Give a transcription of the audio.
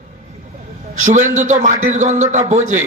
শুভেন্দু তো মাটির গন্ধটা বোঝে।